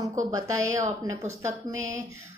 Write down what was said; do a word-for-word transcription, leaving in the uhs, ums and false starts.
को बताए और अपने पुस्तक में।